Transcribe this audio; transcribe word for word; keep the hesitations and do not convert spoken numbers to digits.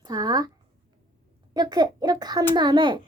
자, 이렇게 이렇게 한 다음에.